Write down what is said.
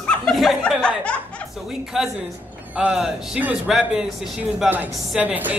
Yeah, like, so we cousins. She was rapping since she was about like 7, 8.